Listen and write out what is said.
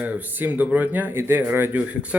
Всім доброго дня, іде радіофіксація.